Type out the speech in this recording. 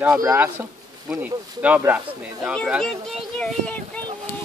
Dá um abraço. Bonito. Dá um abraço nele. Dá um abraço.